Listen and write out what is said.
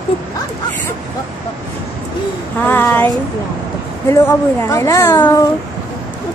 Hi! Hello ka muna. Hello!